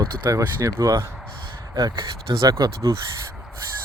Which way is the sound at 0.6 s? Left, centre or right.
Right.